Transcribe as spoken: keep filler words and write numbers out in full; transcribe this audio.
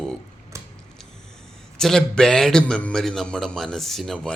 ചില bad memory നമ്മുടെ മനസ്സിനെ.